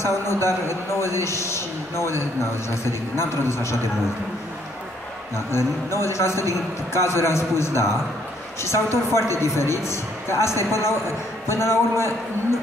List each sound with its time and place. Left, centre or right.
0.0 s a man's voice: left
5.5 s a man's voice: left